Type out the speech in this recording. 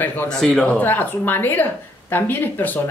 Personas. Sí, los dos. A su manera también es persona.